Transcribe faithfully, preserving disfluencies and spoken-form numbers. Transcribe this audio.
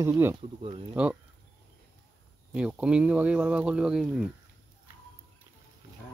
සුදු වෙනවා. සුදු කරන්නේ. ඔව්. මේ ඔක්කොම ඉන්නේ වගේ වලවා කොල්ලේ වගේ ඉන්නේ.